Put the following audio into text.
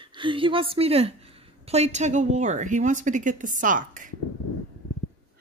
He wants me to play tug of war. He wants me to get the sock.